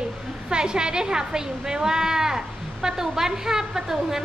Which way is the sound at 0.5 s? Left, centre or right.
Right.